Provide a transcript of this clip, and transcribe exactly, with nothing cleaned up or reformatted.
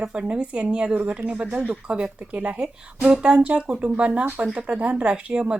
फडणवीस यांनी या दुर्घटनेबद्दल दुःख व्यक्त केलं आहे. मृतांच्या कुटुंबांना पंतप्रधान राष्ट्रीय.